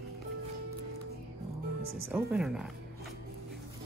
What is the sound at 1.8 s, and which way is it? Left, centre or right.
Music, right.